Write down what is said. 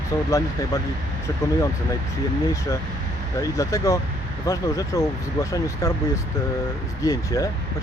Są dla nich najbardziej przekonujące, najprzyjemniejsze i dlatego ważną rzeczą w zgłaszaniu skarbu jest zdjęcie.